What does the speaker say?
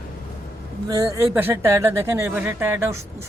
এই পাশের টায়ারটা দেখেন, এই পাশের টায়ারটাও।